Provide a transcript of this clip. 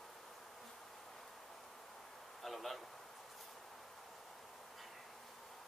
A lo largo.